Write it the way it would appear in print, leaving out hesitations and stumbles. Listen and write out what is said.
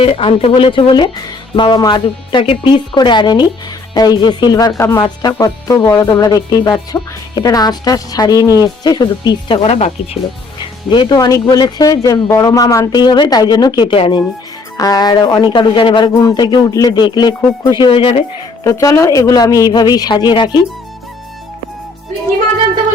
আনতে বলেছে বলে বাবা মাছটাকে পিস করে আনেনি। এই যে সিলভার কাপ মাছটা কত বড় তোমরা দেখতেই পাচ্ছ। এটা আঁশ টাশ ছাড়িয়ে নিয়ে এসছে, শুধু পিসটা করা বাকি ছিল। যেহেতু অনেক বলেছে যে বড় মা মানতেই হবে, তাই জন্য কেটে আনেনি। আর অনিকা রুজান এবারে ঘুম থেকে উঠলে দেখলে খুব খুশি হয়ে যাবে। তো চলো এগুলো আমি এইভাবেই সাজিয়ে রাখি। তুই কি মাছ আনতে?